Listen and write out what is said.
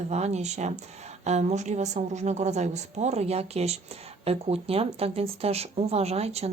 Się, możliwe są różnego rodzaju spory, jakieś kłótnie, tak więc też uważajcie.